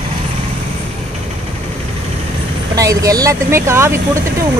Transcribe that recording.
இப்போ நான் இதுக்கு எல்லாத்துக்குமே காவி கொடுத்துட்டு.